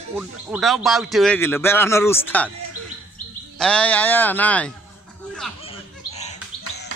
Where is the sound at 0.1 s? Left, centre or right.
Centre.